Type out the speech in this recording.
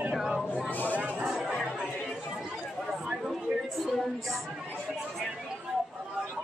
First.